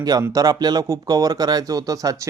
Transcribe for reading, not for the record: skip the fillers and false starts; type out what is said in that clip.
की अंतर आपल्याला खूप कव्हर करायचं होतं, 700.